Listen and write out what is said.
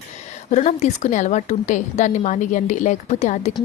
రుణం తీసుకునే అలవాటు ఉంటే దాన్ని మానేయండి. లేకపోతే ఆర్థికంగా